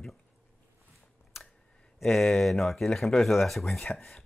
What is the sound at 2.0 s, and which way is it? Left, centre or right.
Speech, centre.